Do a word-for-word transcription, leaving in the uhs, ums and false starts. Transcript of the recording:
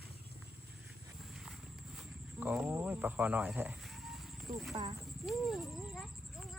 โอ้ยปลาคอหน่อยแท้ ลูกปลา